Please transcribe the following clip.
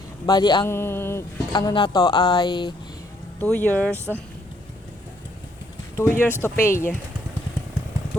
Bali, ang ano na to ay 2 years, 2 years to pay.